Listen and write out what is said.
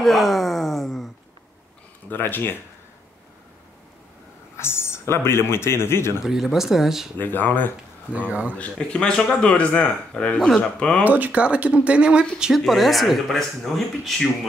Douradinha. Nossa, ela brilha muito aí no vídeo, né? Brilha bastante. Legal, né? Legal. Aqui mais jogadores, né? Galera do Japão. Tô de cara que não tem nenhum repetido, parece. Ainda parece que não repetiu, mano.